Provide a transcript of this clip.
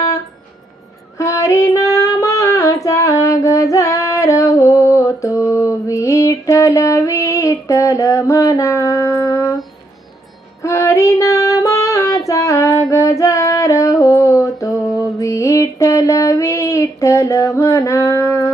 हरिनामाचा गजर होतो विठ्ठल विठ्ठल म्हणा. हरिनामाचा गजर होतो विठ्ठल विठ्ठल म्हणा.